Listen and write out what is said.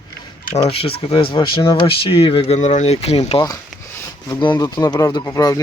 Ale wszystko to jest właśnie na właściwie, generalnie krimpach. Wygląda to naprawdę poprawnie.